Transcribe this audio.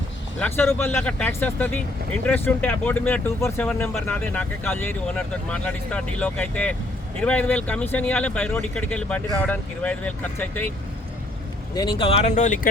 1,00,000 రూపాయల దాకా ట్యాక్స్ వస్తుంది. ఇంట్రెస్ట్ ఉంటే ఆ బోర్డు మీద 247 నెంబర్ నాదే, నాకే కాల్ చేయరు, ఓనర్ తోటి మాట్లాడిస్తా. డీలోకి అయితే 25,000 కమిషన్ ఇవ్వాలి. బై రోడ్ ఇక్కడికి వెళ్ళి బండి రావడానికి 25,000 ఖర్చు అవుతాయి. నేను ఇంకా వారం రోజులు ఇక్కడ.